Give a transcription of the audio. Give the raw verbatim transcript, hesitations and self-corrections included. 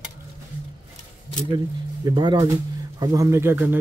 ठीक है जी, ये बाहर आ गई। अब हमने क्या करना है?